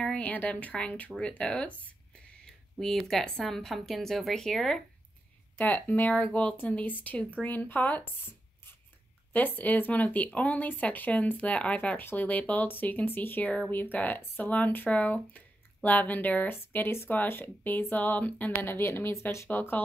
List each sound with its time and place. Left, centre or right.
0.0 s speech: centre
2.8 s a woman's voice: centre
5.6 s speech: left
9.6 s speech: left